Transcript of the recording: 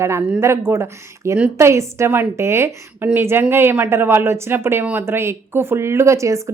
కానీ అందరికి కూడా ఎంత ఇష్టం అంటే నిజంగా ఏమంటారు, వాళ్ళు వచ్చినప్పుడు ఏమో మాత్రం ఎక్కువ ఫుల్గా చేసుకుని.